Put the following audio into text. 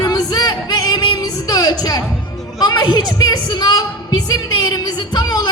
Ve emeğimizi de ölçer. Ama hiçbir sınav bizim değerimizi tam olarak